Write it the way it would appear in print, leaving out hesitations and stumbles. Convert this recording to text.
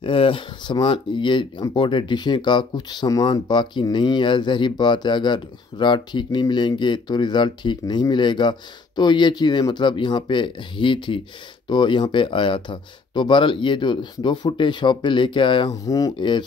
सामान, ये इम्पोर्टेड डिशें का कुछ सामान बाकी नहीं है। ज़ाहिर बात है, अगर राड ठीक नहीं मिलेंगे तो रिज़ल्ट ठीक नहीं मिलेगा। तो ये चीज़ें मतलब यहाँ पे ही थी, तो यहाँ पे आया था। तो बहरहाल ये जो 2 फुटे शॉप पे लेके आया हूँ।